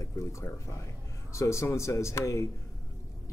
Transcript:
Really clarify. So if someone says, hey,